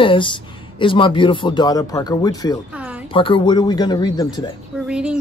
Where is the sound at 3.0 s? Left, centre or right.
Centre.